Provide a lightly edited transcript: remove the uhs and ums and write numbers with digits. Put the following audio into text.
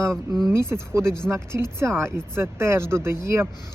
Місяць входить в знак Тільця, і це теж додає.